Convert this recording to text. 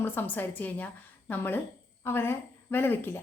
നമ്മൾ സംസാരിച്ച് കഴിഞ്ഞാൽ നമ്മൾ അവരെ വില വെക്കില്ല.